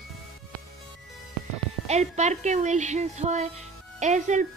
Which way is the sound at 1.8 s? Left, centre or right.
Right.